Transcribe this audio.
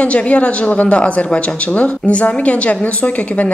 Gəncəvi yaradıcılığında Azərbaycançılıq, Nizami Gəncəvinin soykökü və.